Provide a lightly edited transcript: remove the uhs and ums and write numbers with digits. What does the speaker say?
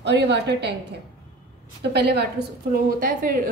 और ये water tank है। तो पहले वाटर फ्लो होता है, फिर।